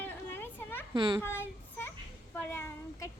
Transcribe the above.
লাগাইছে না, ফালাই দিছে, পরে কাটতে।